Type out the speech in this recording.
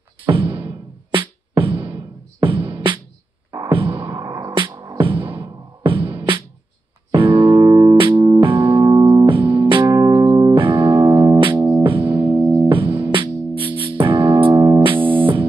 (no speech)